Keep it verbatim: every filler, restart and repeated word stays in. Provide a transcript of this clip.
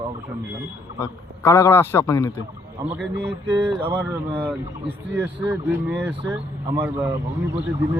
অবসর নিলাম। আর কারা কারা আসছে আপনাকে নিতে? আমাকে নিতে আমার আহ, স্ত্রী এসছে, দুই মেয়ে এসছে, আমার আহ, ভগ্নিপতি দিনেশ।